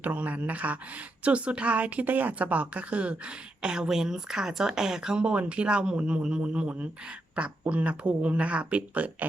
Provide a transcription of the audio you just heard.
ตรงนั้นนะคะ จุดสุดท้ายที่เต้อยากจะบอกก็คือ Air Vents ค่ะ เจ้าแอร์ข้างบนที่เราหมุนหมุนหมุนหมุนปรับอุณหภูมินะคะ ปิดเปิดแอ